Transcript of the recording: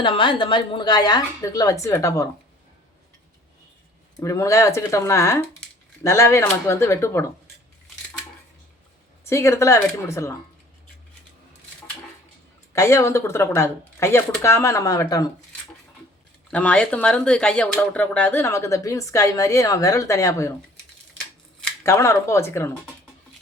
நம்ம இந்த மாதிரி 3 காயாக இதுக்குள்ளே வச்சு வெட்ட போகிறோம். இப்படி 3 காயாக வச்சுக்கிட்டோம்னா நல்லாவே நமக்கு வந்து வெட்டுப்படும். சீக்கிரத்தில் வெட்டி முடிச்சிடலாம். கையை வந்து கொடுத்துடக்கூடாது. கையை கொடுக்காம நம்ம வெட்டணும். நம்ம அயத்து மருந்து கையை உள்ளே விட்டுறக்கூடாது. நமக்கு இந்த பீன்ஸ் காய் மாதிரியே நம்ம விரல் தனியாக போயிடும். கவனம் ரொம்ப வச்சுக்கிறணும்.